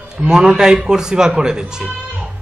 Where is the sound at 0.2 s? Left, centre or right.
Centre.